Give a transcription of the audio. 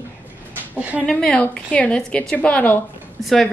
What kind of milk? Here, let's get your bottle. So I've